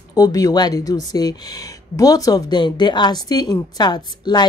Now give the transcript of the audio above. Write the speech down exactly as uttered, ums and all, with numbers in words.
O B O wey I dey do say both of them, they are still intact. Like.